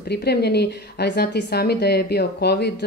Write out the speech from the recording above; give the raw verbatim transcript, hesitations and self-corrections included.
Pripremljeni, ali znate i sami da je bio COVID.